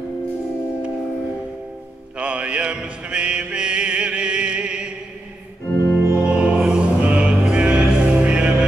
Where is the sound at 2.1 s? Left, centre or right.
Right.